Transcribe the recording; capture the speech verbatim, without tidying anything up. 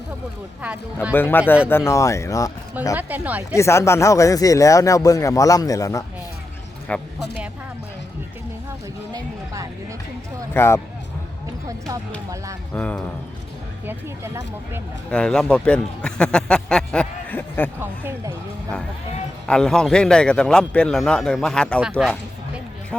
พบุรุษพาดู เบิ่งมาแต่แต่น้อยเนาะ เบิ่งมาแต่หน่อย อีสานบ้านเฮาก็จังซี่แหล้วแนวเบิ่งกับหมอลำนี่แหละเนาะ แม่ ครับ พ่อแม่พาเมืองอีกจังนึงเฮาก็อยู่ในหมู่บ้านอยู่ในชุมชน ครับ เป็นคนชอบดูหมอล อ่า ำเสียที่แต่ลำบ่เป็นน่ะ เออลำบ่เป็น ของเพลงใดอยู่ลำบ่เป็น อันห้องเพลงได้ก็ต้องลำเป็นแล้วเนาะได้มาหัดเอาตัว สิเป็นอยู่